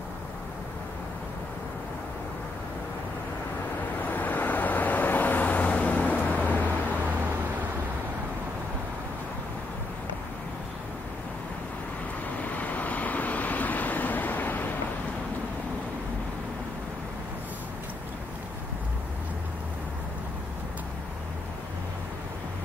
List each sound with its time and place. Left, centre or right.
4.0 s vehicle: left
12.4 s vehicle: left